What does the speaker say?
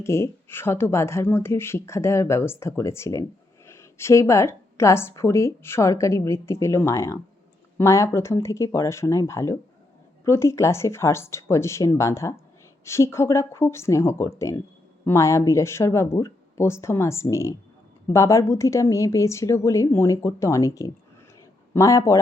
শত বাধার মধ্যেও শিক্ষা দেওয়ার ব্যবস্থা করেছিলেন। সেইবার ক্লাস ফোরে সরকারি বৃত্তি পেল মায়া। মায়া প্রথম থেকেই পড়াশোনায় ভালো, প্রতি ক্লাসে ফার্স্ট পজিশন বাঁধা। শিক্ষকরা খুব স্নেহ করতেন। মায়া বীরেশ্বরবাবুর পোস্তমাস মেয়ে। বাবার বুদ্ধিটা মেয়ে পেয়েছিল বলে মনে করত অনেকে। মায়া পড়া।